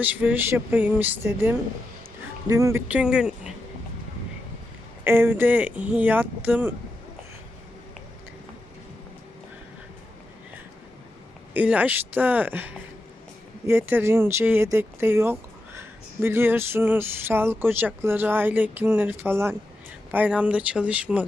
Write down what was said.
Alışveriş yapayım istedim. Dün bütün gün evde yattım. İlaç da yeterince yedekte yok. Biliyorsunuz sağlık ocakları, aile hekimleri falan bayramda çalışmadı.